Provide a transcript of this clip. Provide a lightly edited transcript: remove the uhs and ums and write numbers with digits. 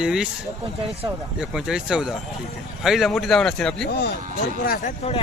23. 39 14. 39 14. ठीक आहे. फाईला मोठी दावण असते ना आपली? हो, भरपूर असतात थोडे.